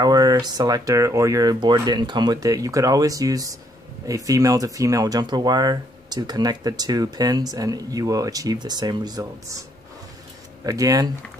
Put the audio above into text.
Power selector or your board didn't come with it, you could always use a female to female jumper wire to connect the two pins and you will achieve the same results. Again,